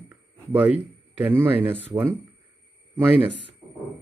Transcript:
By 10 minus 1 minus.